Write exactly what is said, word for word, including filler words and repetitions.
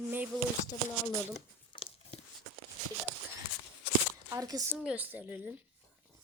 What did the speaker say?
Mabel'ın kitabını alalım. Bir dakika. Arkasını gösterelim.